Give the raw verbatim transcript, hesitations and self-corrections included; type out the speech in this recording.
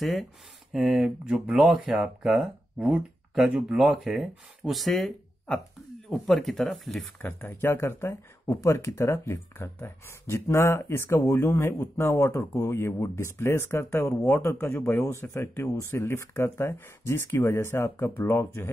से जो ब्लॉक है आपका, वुड का जो ब्लॉक है, उसे ऊपर की तरफ लिफ्ट करता है। क्या करता है? ऊपर की तरफ लिफ्ट करता है। जितना इसका वॉल्यूम है उतना वाटर को ये वुड डिस्प्लेस करता है और वाटर का जो बायोस इफेक्ट है उसे लिफ्ट करता है, जिसकी वजह से आपका ब्लॉक जो है।